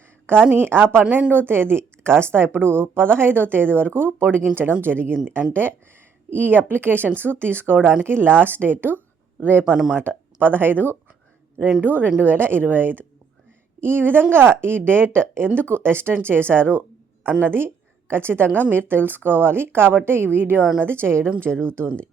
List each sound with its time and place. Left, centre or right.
0.5 s speech: right
21.5 s speech: centre